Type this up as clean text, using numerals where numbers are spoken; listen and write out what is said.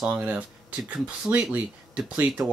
Long enough to completely deplete the